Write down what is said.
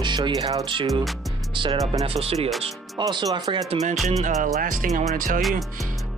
Show you how to set it up in FL Studios. Also, I forgot to mention, last thing I want to tell you.